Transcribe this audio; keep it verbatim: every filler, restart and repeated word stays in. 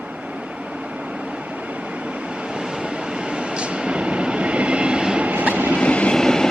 (no speech)